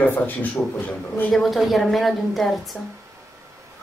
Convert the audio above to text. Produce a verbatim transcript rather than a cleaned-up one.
A faccin su appoggiando. Ne devo togliere meno di un terzo.